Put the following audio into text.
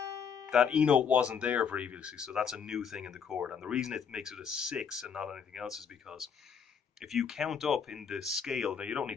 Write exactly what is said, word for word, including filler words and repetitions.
That E note wasn't there previously, so that's a new thing in the chord. And the reason it makes it a six and not anything else is because if you count up in the scale, now you don't need